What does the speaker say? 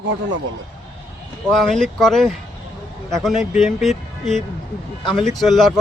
ঘটনা বলো। ও আওয়ামী লীগ করে, এখন এই বিএনপির আওয়ামী লীগ চলে যাওয়ার পর।